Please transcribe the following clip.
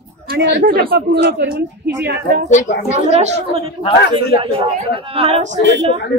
आणि अर्धा टप्पा पूर्ण करून ही जी यात्रा महाराष्ट्रामध्ये पोहोचलेली आहे. महाराष्ट्रामधला.